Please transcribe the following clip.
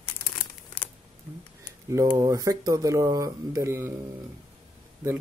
Los efectos del